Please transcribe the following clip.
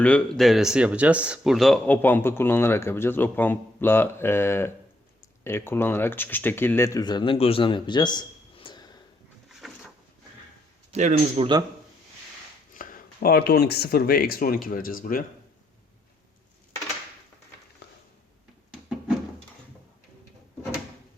Devresi yapacağız. Burada op-amp'ı kullanarak yapacağız. Op-amp'la kullanarak çıkıştaki LED üzerinden gözlem yapacağız. Devremiz burada. Artı 12 0 ve eksi 12 vereceğiz buraya.